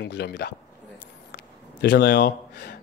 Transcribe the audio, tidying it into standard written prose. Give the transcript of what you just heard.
구조입니다. 되셨나요?